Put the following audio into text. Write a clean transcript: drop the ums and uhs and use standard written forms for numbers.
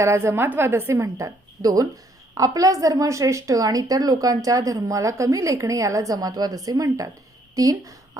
त्याला जमातवाद असे म्हणतात. 2. आपलाच धर्म श्रेष्ठ आणि इतर लोकांच्या धर्माला कमी लेखणे याला जमातवाद असे म्हणतात. 3.